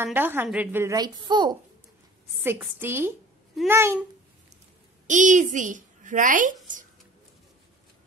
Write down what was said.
Under 100 we'll write 4. 69. Easy, right?